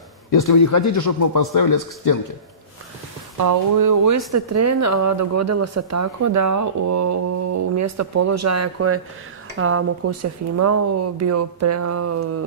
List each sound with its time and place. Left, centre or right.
0.3 s a man's voice: left
3.3 s speech: right